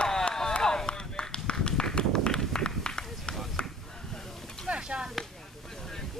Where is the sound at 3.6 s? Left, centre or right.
Left.